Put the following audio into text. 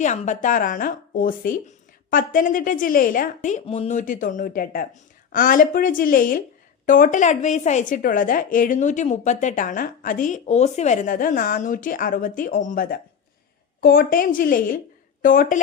56 ആണ് OC. Pathanamthitta ജില്ലയിൽ 398. ആലപ്പുഴ ജില്ലയിൽ ടോട്ടൽ അഡ്വൈസ് അയച്ചിട്ടുള്ളത് 738 ആണ്. അതിൽ OC വരുന്നത് 469. കോട്ടയം ജില്ലയിൽ ടോട്ടൽ